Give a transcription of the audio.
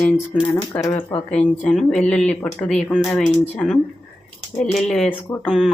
వేయించుకున్నాను. కరివేపాకు వేయించాను. వెల్లుల్లి పొట్టు తీయకుండా వేయించాను. వెల్లుల్లి వేసుకోవటం.